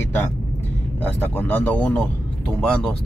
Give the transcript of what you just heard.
Hasta cuando anda uno tumbando.